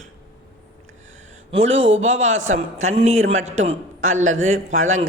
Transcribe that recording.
முழு உபவாசம், தண்ணீர் மட்டும் அல்லது பழங்கள்.